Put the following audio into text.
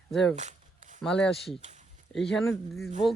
যাই হোক, মালে আসি। এইখানে।